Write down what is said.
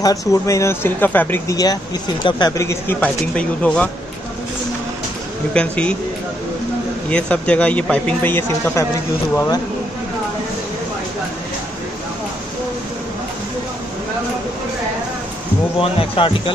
हर suit में इन्होंने silk का फैब्रिक दिया है। ये सिल्क का फैब्रिक इसकी पाइपिंग पे यूज़ होगा। You can see ये सब जगह ये पाइपिंग पे ये सिल्क का फैब्रिक यूज़ हुआ हुआ है। Move on next article.